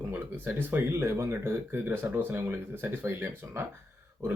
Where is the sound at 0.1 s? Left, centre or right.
Right.